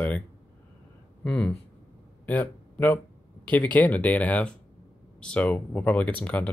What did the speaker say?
Exciting. Yep. Nope. KVK in a day and a half. So we'll probably get some content.